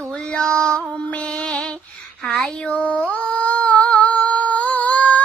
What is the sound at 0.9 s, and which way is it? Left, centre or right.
Female singing, left.